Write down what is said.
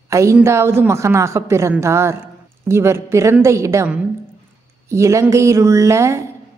ஐந்தாவது மகனாக பிறந்தார். இவர் பிறந்த இடம் இலங்கையிலுள்ள.